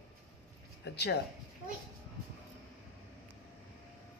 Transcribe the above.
अच्छा। Oui.